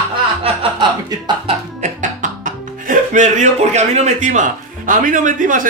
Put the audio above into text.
Me río porque a mí no me tima. A mí no me tima.